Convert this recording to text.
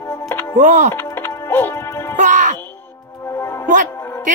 Whoa! Ah! What?